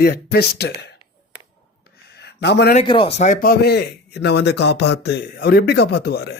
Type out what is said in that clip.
Twist. நாம நினைக்கிறோம், சாய்ப்பாவே என்னை வந்து காப்பாத்து. அவர் எப்படி காப்பாற்றுவார்?